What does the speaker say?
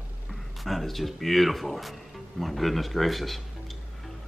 That is just beautiful. My goodness gracious.